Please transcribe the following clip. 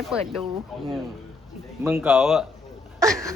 เปิดดู เมืองเก่าอะ